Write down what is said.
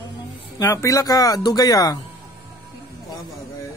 Nga pila ka dugay ah?